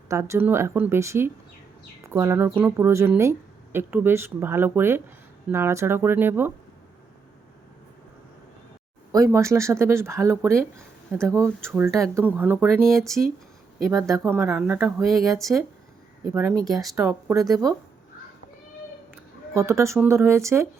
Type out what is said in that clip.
তার জন্য এখন বেশি গলানোর কোনো প্রয়োজন নেই। একটু বেশ ভালো করে নাড়াচাড়া করে নেব। ওই মশলার সাথে বেশ ভালো করে দেখো ঝোলটা একদম ঘন করে নিয়েছি। এবার দেখো আমার রান্নাটা হয়ে গেছে। এবার আমি গ্যাসটা অফ করে দেব। কতটা সুন্দর হয়েছে।